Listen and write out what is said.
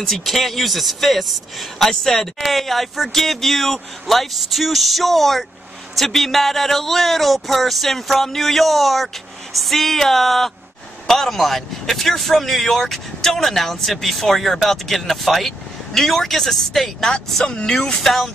Since he can't use his fist, I said, hey, I forgive you. Life's too short to be mad at a little person from New York. See ya. Bottom line, if you're from New York, don't announce it before you're about to get in a fight. New York is a state, not some newfound